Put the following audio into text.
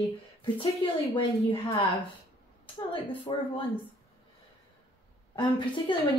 Particularly when you have, oh look, the Four of Wands. Particularly when